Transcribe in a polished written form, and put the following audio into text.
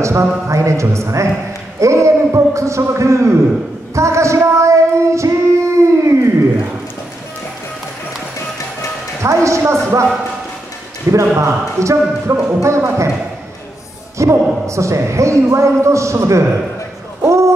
一番最年長ですかね。 AM ボックス所属高階英一。対しますはビブナンバー1番 from 岡山県ギボン、そしてヘイワイルド所属。